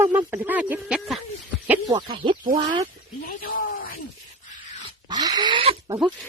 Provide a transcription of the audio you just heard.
มาปฏิภาเก็บเห็ดค่ะ เห็ดปวกค่ะ เห็ดปวก ยายดอน ป๊าด มาเบิ่ง